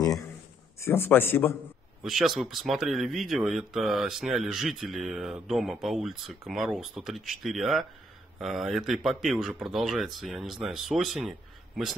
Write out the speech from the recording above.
Всем спасибо. Вот сейчас вы посмотрели видео, это сняли жители дома по улице Комарова 134А. Эта эпопея уже продолжается, я не знаю, с осени. Мы